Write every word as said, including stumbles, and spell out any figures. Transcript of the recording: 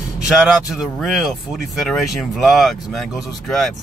Shout out to the real Foodie Federation Vlogs, man. Go subscribe.